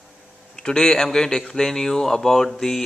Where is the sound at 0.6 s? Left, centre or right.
Centre.